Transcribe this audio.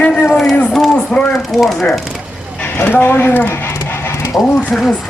Медленную езду устроим позже, когда выберем лучших из